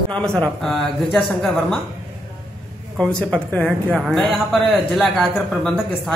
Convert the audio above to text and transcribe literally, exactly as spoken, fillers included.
नाम है सर आपका? गिरजा शंकर वर्मा। कौन से पद पे हैं, क्या है? मैं यहाँ पर जिला कार्यक्रम प्रबंधक।